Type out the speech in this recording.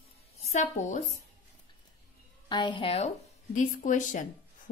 Suppose I have this question.